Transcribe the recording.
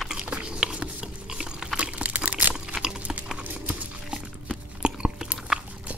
(no speech)